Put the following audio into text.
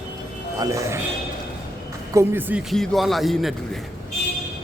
ဟာလေကုန်ပစ္စည်းခီးသွားလာရေးနဲ့တူတယ်။